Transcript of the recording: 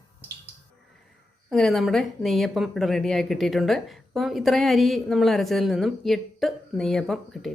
അങ്ങനെ നമ്മുടെ നെയ്യപ്പം ഇവിടെ റെഡിയായി കിട്ടിയിട്ടുണ്ട്. അപ്പോൾ ഇത്രയും അരി നമ്മൾ അരച്ചതിൽ നിന്നും 8 നെയ്യപ്പം കിട്ടി.